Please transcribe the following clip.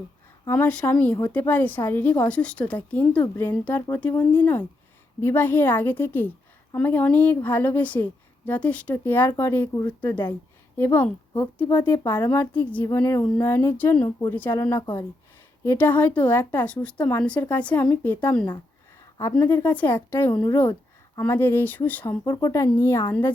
আমার স্বামী হতে পারে শারীরিক অসুস্থতা, কিন্তু ব্রেন তো আর প্রতিবন্ধী নয়। বিবাহের আগে থেকেই আমাকে অনেক ভালোবেসে যথেষ্ট কেয়ার করে, গুরুত্ব দেয় এবং ভক্তিপথে পারমার্থিক জীবনের উন্নয়নের জন্য পরিচালনা করে। এটা হয়তো একটা সুস্থ মানুষের কাছে আমি পেতাম না। আপনাদের কাছে একটাই অনুরোধ, আমাদের এই সুসম্পর্কটা নিয়ে আন্দাজ।